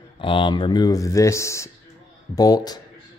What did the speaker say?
Remove this bolt.